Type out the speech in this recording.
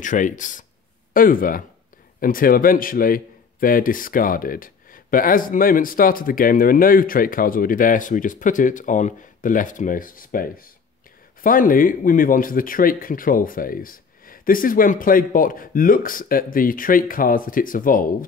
Traits over until eventually they're discarded. But as the moment start of the game, there are no trait cards already there, so we just put it on the leftmost space. Finally, we move on to the trait control phase. This is when PlagueBot looks at the trait cards that it's evolved.